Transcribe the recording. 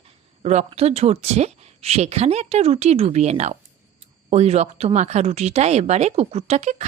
রক্ত ঝরছে সেখানে একটা রুটি ডুবিয়ে নাও। ওই রক্ত মাখা রুটিটা এবারে কুকুরটাকে।